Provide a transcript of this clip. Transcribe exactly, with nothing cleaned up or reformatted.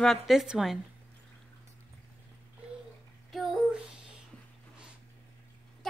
About this one? Two.